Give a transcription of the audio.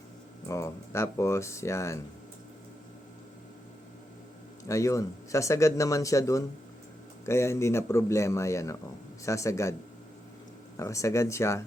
Oh, tapos, yan. Ayun. Sasagad naman siya dun. Kaya hindi na problema yan. Oh. Sasagad. Nakasagad siya.